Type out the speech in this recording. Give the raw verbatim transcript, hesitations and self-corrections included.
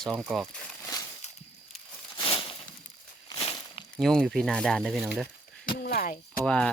สองกอก ยุงอยู่พี่นาด่านเด้อพี่น้องเด้อ ยุงหลาย เพราะว่า